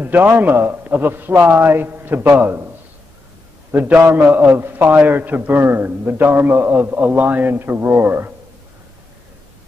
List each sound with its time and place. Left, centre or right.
0.0 s a man's voice: right
3.7 s a man's voice: right